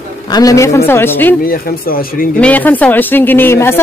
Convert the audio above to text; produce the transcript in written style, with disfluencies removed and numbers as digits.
عامله 125. 125 جنيه. 125 جنيه. مقاسات.